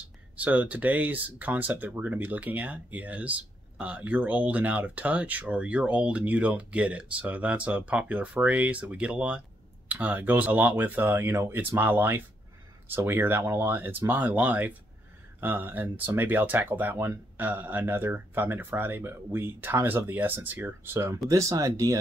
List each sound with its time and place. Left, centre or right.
0.4 s speech: centre
21.3 s speech: right